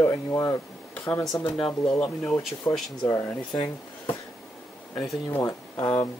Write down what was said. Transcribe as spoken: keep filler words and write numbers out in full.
And you wanna comment something down below, let me know what your questions are. Anything, anything you want. Um,